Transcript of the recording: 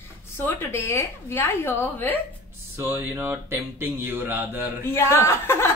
So today we are here with... So, you know, tempting you rather. Yeah.